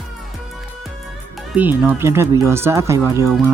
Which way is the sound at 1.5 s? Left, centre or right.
Centre.